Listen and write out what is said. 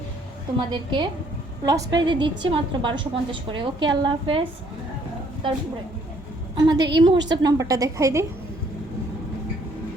তোমাদেরকে লস প্রাইসে দিচ্ছি মাত্র 1250 করে। ওকে, আল্লাহ হাফেজ। তারপরে আমাদের ইমো হোয়াটসঅ্যাপ নাম্বারটা দেখাই দিই।